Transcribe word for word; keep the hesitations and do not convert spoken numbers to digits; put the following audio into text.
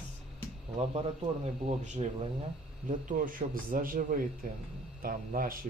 Лабораторний блок живлення для того, щоб заживити там наші.